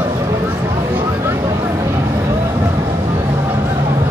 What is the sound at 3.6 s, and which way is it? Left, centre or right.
Music, right.